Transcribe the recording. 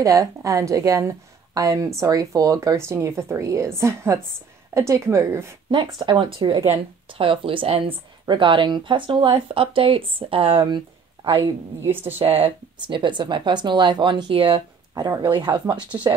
There. And again, I'm sorry for ghosting you for 3 years. That's a dick move. Next, I want to, again, tie off loose ends regarding personal life updates. I used to share snippets of my personal life on here. I don't really have much to share.